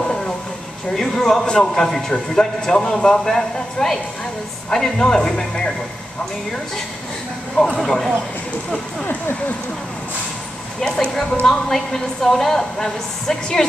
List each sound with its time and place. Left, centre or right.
0.0 s a sound: left
0.9 s a man's voice: centre
7.5 s a man's voice: centre
10.8 s a man's voice: centre